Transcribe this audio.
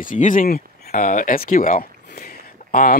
Using SQL.